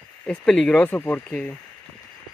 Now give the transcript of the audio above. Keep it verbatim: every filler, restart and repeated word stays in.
Es peligroso porque